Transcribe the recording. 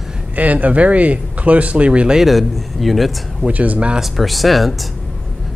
And a very closely related unit, which is mass percent,